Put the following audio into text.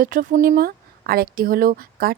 চৈত্র পূর্ণিমা, আর একটি হলো।